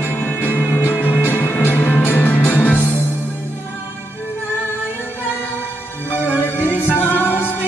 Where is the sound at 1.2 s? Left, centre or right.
Left.